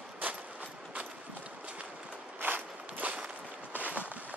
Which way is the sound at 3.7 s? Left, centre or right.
Right.